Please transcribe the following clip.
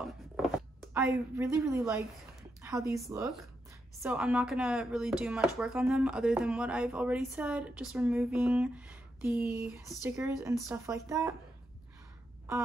I really, really like how these look. So I'm not gonna really do much work on them other than what I've already said, just removing the stickers and stuff like that.